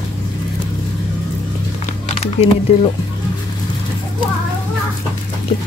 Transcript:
Begini dulu.